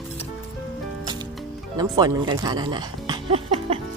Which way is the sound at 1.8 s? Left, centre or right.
Centre.